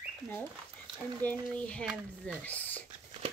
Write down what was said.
No. And then we have this.